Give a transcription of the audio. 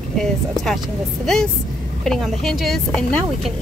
Is attaching this to this, putting on the hinges, and now we can